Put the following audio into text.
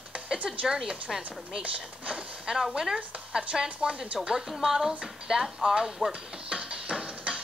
It's a journey of transformation. And our winners have transformed into working models that are working.